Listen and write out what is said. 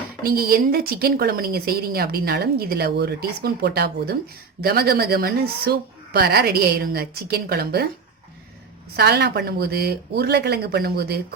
நீங்கள் எந்த சிக்கன் குழம்பு நீங்கள் செய்கிறீங்க அப்படின்னாலும் இதில் ஒரு டீஸ்பூன் போட்டால் போதும், கம கம கமன்னு சூப்பராக ரெடி ஆயிருங்க சிக்கன் குழம்பு. சால்னா பண்ணும்போது, உருளைக்கிழங்கு பண்ணும்போது,